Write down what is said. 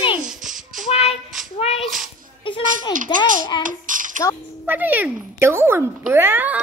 Why it's like a day and so what are you doing, bro?